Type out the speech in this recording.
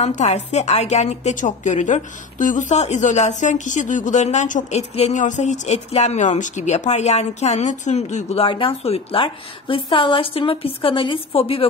Tam tersi ergenlikte çok görülür. Duygusal izolasyon, kişi duygularından çok etkileniyorsa hiç etkilenmiyormuş gibi yapar. Yani kendini tüm duygulardan soyutlar. Dışsallaştırma, psikanaliz, fobi ve